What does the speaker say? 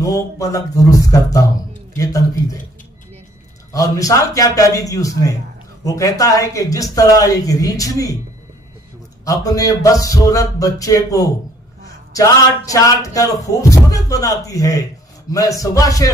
नोक पलक दुरुस्त करता हूं। ये तनकीद है। और मिसाल क्या प्यारी थी उसने, वो कहता है कि जिस तरह एक रीछनी अपने बदसूरत बच्चे को चाट चाट कर खूबसूरत बनाती है, मैं सुभाष।